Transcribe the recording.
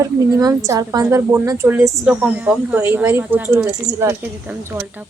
Minimum 4-5 বার বন্যা চলে এসেছিলো কম কম, তো এইবারই প্রচুর বেশি ছিল। থেকে যেতাম জলটা।